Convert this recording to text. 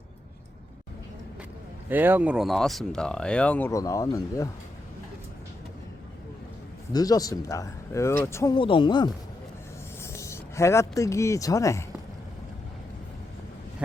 애양으로 나왔습니다. 애양으로 나왔는데요. 늦었습니다. 청호동은 해가 뜨기 전에.